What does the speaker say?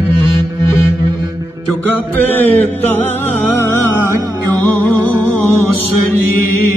Κι ο καπετάνιος.